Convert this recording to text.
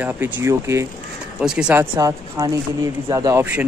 यहाँ पे जियो के, और उसके साथ साथ खाने के लिए भी ज़्यादा ऑप्शन।